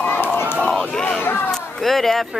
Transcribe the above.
Ball game. Good effort.